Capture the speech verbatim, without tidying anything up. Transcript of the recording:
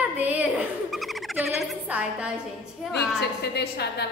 Brincadeira. Já já isso sai, tá, gente? Relaxa. Vic, tinha que ter deixado.